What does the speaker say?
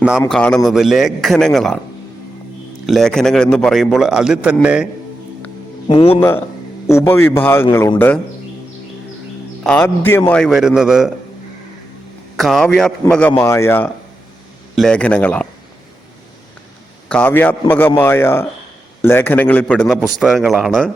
നാം കാണുന്നത് ലേഖനങ്ങളാണ്. ലേഖനങ്ങൾ എന്ന് പറയുമ്പോൾ അതിൽ തന്നെ മൂന്ന് ഉപവിഭാഗങ്ങളുണ്ട്. ആദ്യമായി വരുന്നത് കാവ്യാത്മകമായ ലേഖനങ്ങളാണ്. കാവ്യാത്മകമായ ലേഖനങ്ങളിൽപ്പെടുന്ന പുസ്തകങ്ങളാണ്.